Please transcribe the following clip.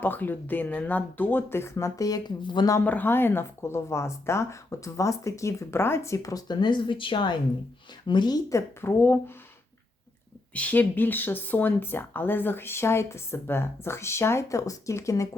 Людини, на дотик, на те, як вона моргає навколо вас. Да? От у вас такі вібрації просто незвичайні. Мрійте про ще більше сонця, але захищайте себе, захищайте, оскільки не